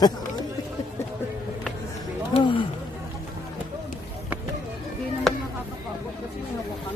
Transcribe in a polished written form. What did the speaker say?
Hindi naman makakapagod kasi hawakan.